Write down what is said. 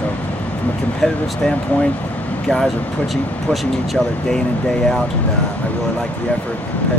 So from a competitive standpoint, you guys are pushing each other day in and day out, and I really like the effort.